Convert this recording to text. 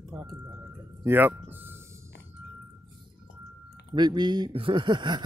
Parking lot, I think. Yep. Beep, beep.